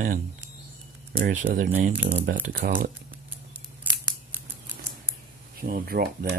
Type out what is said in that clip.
And various other names I'm about to call it. So I'll drop that.